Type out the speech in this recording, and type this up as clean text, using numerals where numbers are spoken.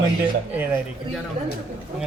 ഏതായിരിക്കും?